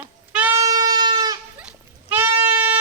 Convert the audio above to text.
(no speech)